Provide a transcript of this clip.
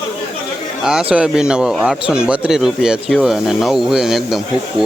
આ સોયાબીનનો ભાવ 832 રૂપિયા થયો અને નવું હોય ને એકદમ સૂકું.